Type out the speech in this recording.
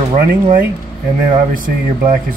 Running light, and then obviously your black is